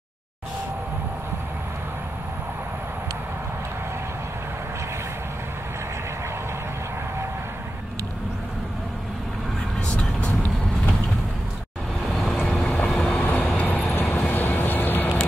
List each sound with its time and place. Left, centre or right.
9.8 s vehicle: centre
12.1 s vehicle: centre
12.8 s vehicle: centre